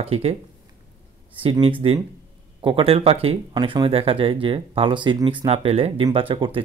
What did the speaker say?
পাখিকে seed mix দিন। Cockatiel পাখি অনেক সময় দেখা যায় যে ভালো সিড মিক্স না পেলে ডিম বাচ্চা করতে।